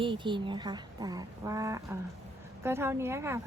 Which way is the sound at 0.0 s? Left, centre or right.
Centre.